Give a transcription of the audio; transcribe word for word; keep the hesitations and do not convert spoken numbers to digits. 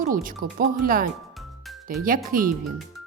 Ручку, погляньте, який він.